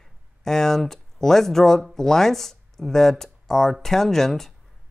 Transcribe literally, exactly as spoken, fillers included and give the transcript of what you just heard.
And let's draw lines that are tangent